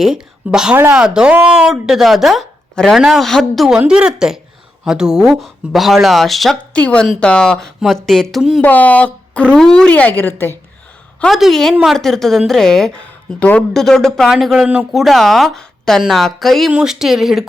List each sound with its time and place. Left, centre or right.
0.0 s a woman's voice: centre
3.8 s a woman's voice: centre
6.7 s a woman's voice: centre
8.6 s speech: left
9.9 s speech: left
11.3 s a woman's voice: centre
11.7 s a woman's voice: centre
11.9 s a woman's voice: centre
13.4 s speech: centre
13.7 s a woman's voice: centre
14.3 s a woman's voice: centre